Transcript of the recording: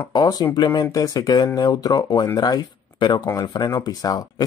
O simplemente se quede en neutro o en drive, pero con el freno pisado.